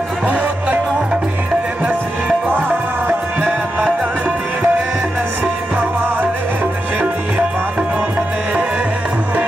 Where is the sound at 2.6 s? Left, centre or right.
Right.